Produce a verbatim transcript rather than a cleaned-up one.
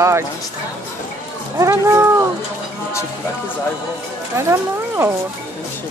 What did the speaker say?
I don't know. Did she pluck his eyeball? I don't know.